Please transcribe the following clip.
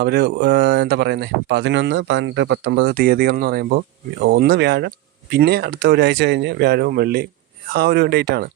അവർ എന്താ പറയുന്നത്, 11, 18, 19 തീയതികളെന്ന് പറയുമ്പോൾ ഒന്ന് വ്യാഴം, പിന്നെ അടുത്ത ഒരാഴ്ച കഴിഞ്ഞ് വ്യാഴവും വെള്ളിയും, ആ ഒരു ഡേറ്റാണ്.